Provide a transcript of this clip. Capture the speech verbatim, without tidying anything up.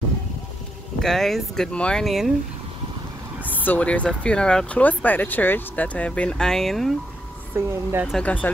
Guys, good morning. So there's a funeral close by the church that I've been eyeing, saying that I got a